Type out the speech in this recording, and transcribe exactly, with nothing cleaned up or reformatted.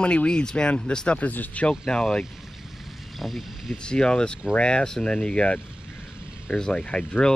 Many weeds, man. This stuff is just choked now. Like, you can see all this grass, and then you got, there's like hydrilla.